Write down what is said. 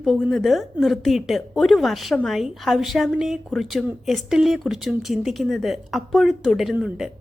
പോകുന്നത് നിർത്തിയിട്ട് ഒരു വർഷമായി ഹവിഷാമിനെ കുറിച്ചും എസ്റ്റലിയെക്കുറിച്ചും ചിന്തിക്കുന്നത് അപ്പോഴും തുടരുന്നുണ്ട്.